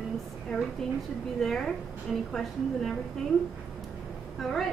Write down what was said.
Everything should be there. Any questions and everything. All right.